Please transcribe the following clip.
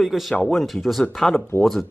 一个小问题就是它的脖子。